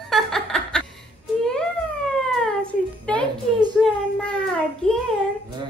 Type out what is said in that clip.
Yeah, say thank you, Grandma, again.